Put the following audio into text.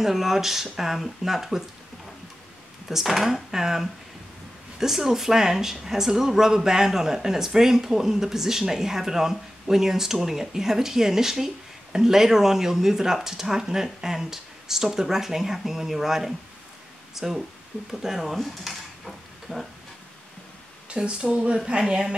The large nut with the spanner. This little flange has a little rubber band on it, and it's very important the position that you have it on when you're installing it. You have it here initially, and later on you'll move it up to tighten it and stop the rattling happening when you're riding. So we'll put that on. Cut. To install the pannier,